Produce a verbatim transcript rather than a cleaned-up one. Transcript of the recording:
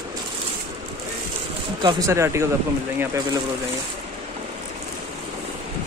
काफ़ी सारे आर्टिकल्स आपको मिल जाएंगे यहाँ पे, अवेलेबल हो जाएंगे।